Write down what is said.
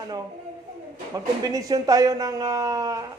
Ano, magkombinasyon tayo ng